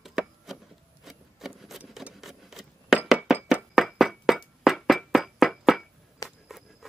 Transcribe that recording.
(no speech)